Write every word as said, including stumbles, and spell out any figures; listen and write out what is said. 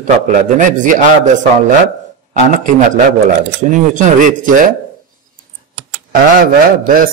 Topiladi. Demak, bizga a, b sonlar aniq qiymatlar bo'ladi. Shuning uchun redga a va b.